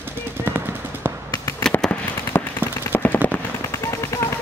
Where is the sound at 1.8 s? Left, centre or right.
Centre.